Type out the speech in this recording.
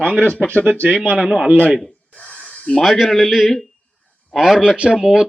ಕಾಂಗ್ರೆಸ್ ಪಕ್ಷದ ಜಯಮಾನನೂ ಅಲ್ಲ ಇದು. ಮಾಗೇನಹಳ್ಳಿ 6,30,000.